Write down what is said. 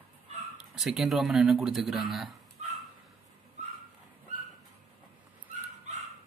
Second Roman என்ன கொடுத்துக்கிறாங்க?